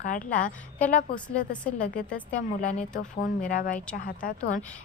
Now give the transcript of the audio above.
काढला. त्याला पुसलं तसं लगेचच त्या मुलाने तो फोन मीराबाईच्या हातातून.